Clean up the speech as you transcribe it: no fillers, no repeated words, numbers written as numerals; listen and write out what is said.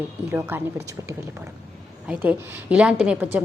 ఈ లోకాన్ని విడిచిపెట్టి వెళ్ళిపోవడం. అయితే ఇలాంటి నేపథ్యం.